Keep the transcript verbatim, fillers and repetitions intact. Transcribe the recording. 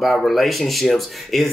About relationships is